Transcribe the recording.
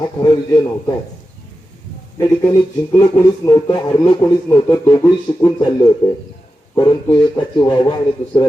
हा खरा विजय नव्हताच. त्या ठिकाणी जिंकलं कोणीच नव्हतं, हरलं कोणीच नव्हतं, दोघंही शिकून चालले होते. परंतु एकाची वाहवा आणि दुसऱ्या.